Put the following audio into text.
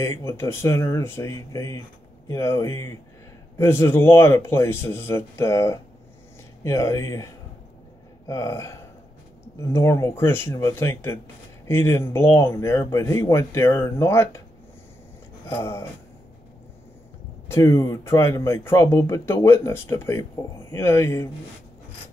Ate with the sinners. He visited a lot of places that the normal Christian would think that he didn't belong there, but he went there not to try to make trouble, but to witness to people. You know, you